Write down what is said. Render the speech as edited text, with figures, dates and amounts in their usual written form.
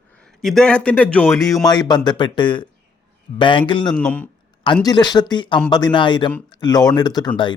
ഇദ്ദേഹത്തിന്റെ ജോലിയുമായി ബന്ധപ്പെട്ട് ബാങ്കിൽ നിന്നും 5,50,000 ലോൺ എടുത്തിട്ടുണ്ടായിരുന്നു.